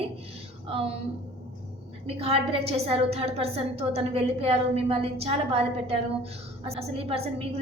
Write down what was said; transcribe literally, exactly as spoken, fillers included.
మీకు heart break చేశారు, third పర్సన్తో తను వెళ్ళిపోయారు, మిమ్మల్ని చాలా బాధ పెట్టారు. అసలు ఈ పర్సన్ మీ గురించి.